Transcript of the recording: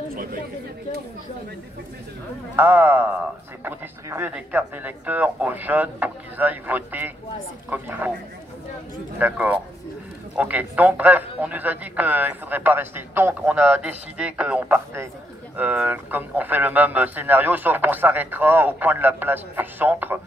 Ah, c'est pour distribuer des cartes d'électeurs aux jeunes pour qu'ils aillent voter comme il faut. D'accord. Ok, donc bref, on nous a dit qu'il ne faudrait pas rester. Donc on a décidé qu'on partait, comme on fait le même scénario, sauf qu'on s'arrêtera au coin de la place du centre.